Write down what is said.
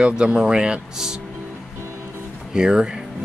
Of the Marantz here.